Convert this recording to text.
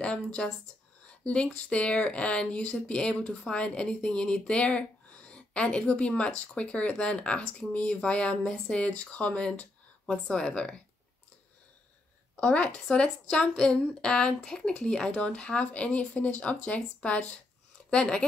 just linked there, and you should be able to find anything you need there. And it will be much quicker than asking me via message, comment, whatsoever. Alright, so let's jump in, and technically I don't have any finished objects, but then again,